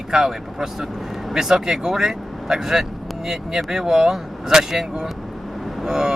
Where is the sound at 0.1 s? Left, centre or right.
Centre.